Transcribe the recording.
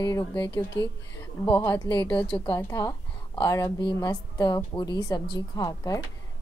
ही रुक गए क्योंकि बहुत लेट हो चुका था। और अभी मस्त पूरी सब्जी खाकर।